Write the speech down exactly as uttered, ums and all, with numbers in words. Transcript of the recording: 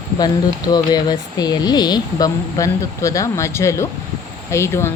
ಬಂಧುತ್ವ ವ್ಯವಸ್ಥೆಯಲ್ಲಿ ಬಂ ಬಂಧುತ್ವದ ಮಜಲು ಐದು.